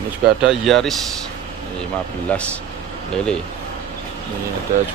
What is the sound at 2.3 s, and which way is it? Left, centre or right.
Speech, centre.